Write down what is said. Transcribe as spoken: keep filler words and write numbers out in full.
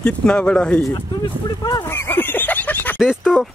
कितना बड़ा है ये दोस्तों.